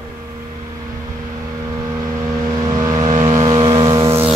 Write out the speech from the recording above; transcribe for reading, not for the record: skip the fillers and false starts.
(no speech)